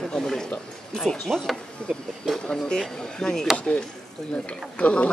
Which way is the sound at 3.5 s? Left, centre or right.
Left.